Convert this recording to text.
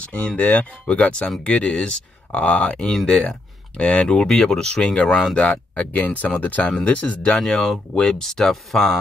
In there. We got some goodies in there, and we'll be able to swing around that again some of the time. And this is Daniel Webster Farm.